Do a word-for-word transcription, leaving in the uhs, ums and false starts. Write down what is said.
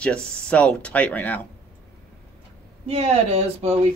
Just so tight right now. Yeah, it is, but we